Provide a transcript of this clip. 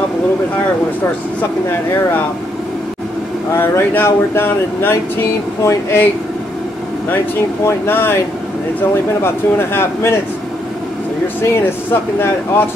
Up a little bit higher when it starts sucking that air out. All right, right now we're down at 19.8, 19.9, and it's only been about 2.5 minutes. So you're seeing it's sucking that oxygen.